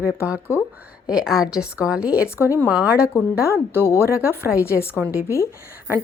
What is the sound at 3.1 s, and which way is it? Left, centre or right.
Speech, left.